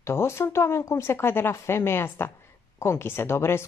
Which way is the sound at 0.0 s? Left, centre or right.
Left.